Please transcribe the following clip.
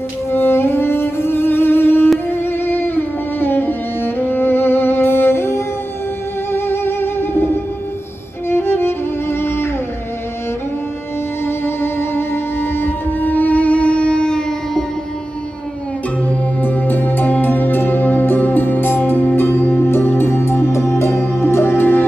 (no speech)